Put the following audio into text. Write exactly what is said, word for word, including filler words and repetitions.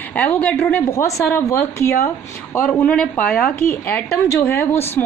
Avogadro ने बहुत सारा वर्क किया और उन्होंने पाया कि एटम जो है वो।